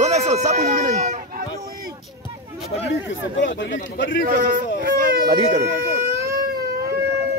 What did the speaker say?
Sasa sababu nyingine hii. Badilike sasa, badilika sasa. Badilika.